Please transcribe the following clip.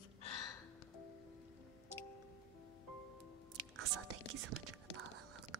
Also, thank you so much for the follow. Welcome.